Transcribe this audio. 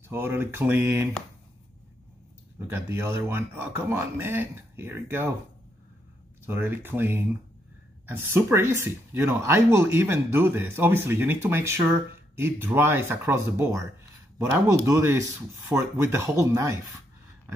Totally clean. Look at the other one. Oh, come on, man. Here we go. Totally clean and super easy. You know, I will even do this. Obviously, you need to make sure it dries across the board, but I will do this with the whole knife.